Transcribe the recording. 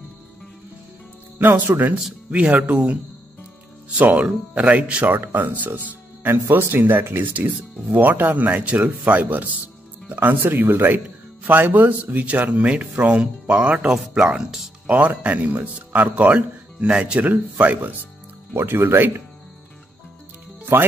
Now students, we have to solve write short answers. And first in that list is, what are natural fibers? The answer you will write, fibers which are made from part of plants or animals are called natural fibers. What you will write?